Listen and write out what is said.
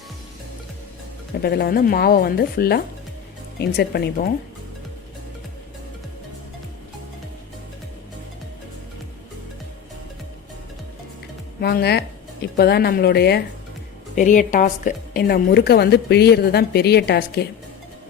இப்போ இதில் வந்து மாவை வந்து ஃபுல்லாக இன்சர்ட் பண்ணிப்போம். வாங்க, இப்போ தான் நம்மளுடைய பெரிய டாஸ்க்கு. இந்த முறுக்கை வந்து பிழியறது தான் பெரிய டாஸ்க்கே.